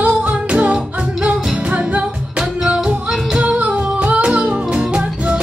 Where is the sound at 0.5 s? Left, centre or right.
Centre.